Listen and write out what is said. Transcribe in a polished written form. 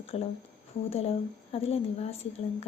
ും ഭൂതലവും അതിലെ നിവാസികളും.